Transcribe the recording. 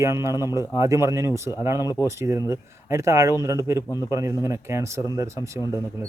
ആണെന്നാണ് നമ്മൾ ആദ്യം പറഞ്ഞ ന്യൂസ്. അതാണ് നമ്മൾ പോസ്റ്റ് ചെയ്തിരുന്നത്. അതിന് താഴെ ഒന്ന് രണ്ട് പേര് വന്ന് പറഞ്ഞിരുന്നു ഇങ്ങനെ ക്യാൻസറിൻ്റെ ഒരു സംശയമുണ്ട് എന്നൊക്കെ.